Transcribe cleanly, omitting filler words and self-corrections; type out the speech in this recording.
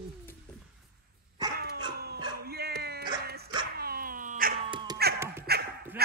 Oh, yes! Come on!